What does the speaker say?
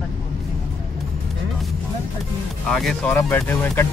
आगे सौरभ बैठे हुए हैं।